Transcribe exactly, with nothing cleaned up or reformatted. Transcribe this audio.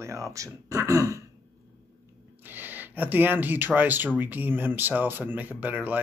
Option. At the end, he tries to redeem himself and make a better life.